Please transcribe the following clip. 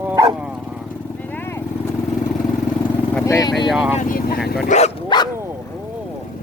ไม่ได้ ปาเต้ไม่ยอมนะตัวนี้โอ้โห